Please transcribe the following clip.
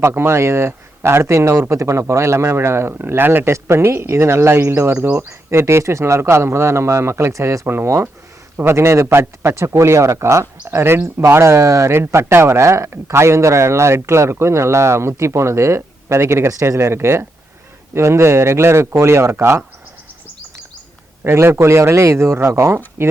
பக்கமாக இது அடுத்து என்ன உற்பத்தி பண்ண போகிறோம் எல்லாமே நம்ம லேண்டில் டெஸ்ட் பண்ணி எது நல்லா ஈல்டு வருதோ, எது டேஸ்ட் வைஸ் நல்லாயிருக்கோ அதை மட்டும் தான் நம்ம மக்களுக்கு சஜஸ்ட் பண்ணுவோம். இப்போ பார்த்திங்கன்னா இது பச்சை கோழி அவரைக்காய், red border, red பட்டை அவரை காய் வந்து நல்லா ரெட் கலர் இருக்கும். இது நல்லா முத்தி போனது, விதைக்கு இருக்கிற ஸ்டேஜில் இருக்குது. இது வந்து ரெகுலர் கோழி அவரைக்காய். ரெகுலர் கோழி அவரையிலே இது ஒரு ரகம். இது.